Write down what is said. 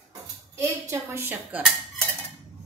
1 चम्मच शक्कर।